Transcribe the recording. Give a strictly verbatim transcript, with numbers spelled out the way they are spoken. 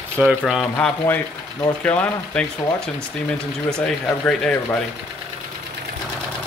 So from High Point, North Carolina, thanks for watching Steam Engines U S A. Have a great day, everybody.